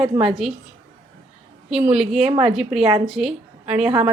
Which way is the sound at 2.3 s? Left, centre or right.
Right.